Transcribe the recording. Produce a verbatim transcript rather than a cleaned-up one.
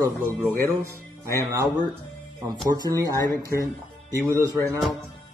Of Los Blogueros. I am Albert. Unfortunately, Ivan couldn't be with us right now.